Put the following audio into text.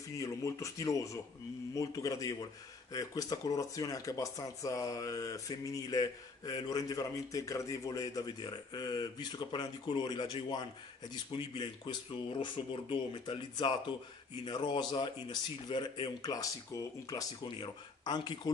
Definirlo molto stiloso, molto gradevole. Questa colorazione anche abbastanza femminile lo rende veramente gradevole da vedere. Visto che parliamo di colori, la J1 è disponibile in questo rosso bordeaux metallizzato, in rosa, in silver e un classico nero. Anche i colori.